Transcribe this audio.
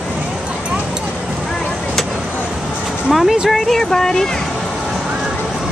Mommy's right here, buddy.